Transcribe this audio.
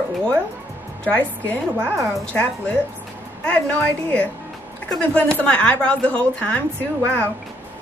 Oil? Dry skin? Wow. Chapped lips? I had no idea. I could have been putting this on my eyebrows the whole time too. Wow.